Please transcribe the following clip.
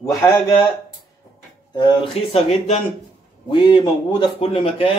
وحاجة رخيصة جدا وموجودة في كل مكان.